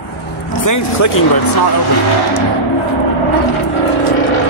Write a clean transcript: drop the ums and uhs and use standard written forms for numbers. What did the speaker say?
Thing's clicking, but it's not opening.